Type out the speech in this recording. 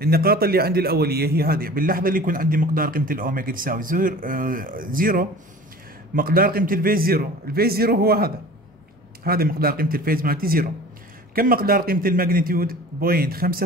النقاط اللي عندي الأولية هي هذه. باللحظة اللي يكون عندي مقدار قيمة الاوميجا تساوي zero، مقدار قيمة ال phase zero، ال phase zero هو هذا، هذا مقدار قيمة ال phase مالتي zero. كم مقدار قيمة ال magnitude؟ 0.5.